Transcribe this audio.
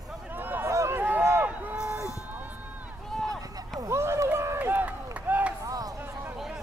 Pull it away!